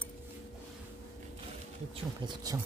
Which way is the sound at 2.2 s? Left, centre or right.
Centre.